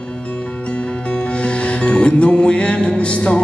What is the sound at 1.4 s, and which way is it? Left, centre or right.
Music, left.